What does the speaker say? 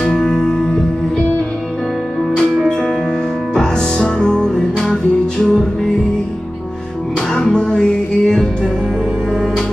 Passano le navi e i giorni, ma mai il tempo.